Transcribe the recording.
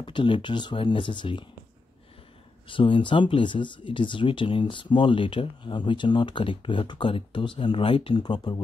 Capital letters where necessary. So in some places it is written in small letter and which are not correct. We have to correct those and write in proper way.